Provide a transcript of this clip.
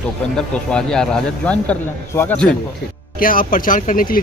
तो उपेंद्र कुशवाहा जी राजद ज्वाइन कर लें, स्वागत है। क्या आप प्रचार करने के लिए?